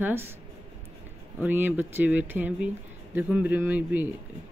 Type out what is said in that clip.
खास। और ये बच्चे बैठे हैं अभी, देखो मेरे में भी।